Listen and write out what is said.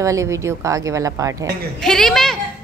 वाले वीडियो का आगे वाला पार्ट है। फ्री में।